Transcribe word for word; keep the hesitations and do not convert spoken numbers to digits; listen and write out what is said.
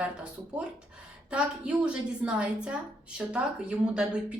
Support, так, і вже дізнається, що так, йому дадуть.